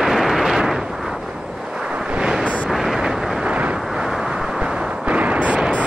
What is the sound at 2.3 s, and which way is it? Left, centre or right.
Vehicle, centre.